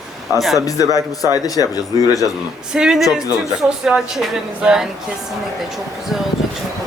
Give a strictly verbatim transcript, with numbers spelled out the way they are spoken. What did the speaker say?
Aslında biz de belki bu sayede şey yapacağız, duyuracağız bunu. Çok güzel Seviniriz tüm olacak. sosyal çevrenize. Yani kesinlikle çok güzel olacak çünkü.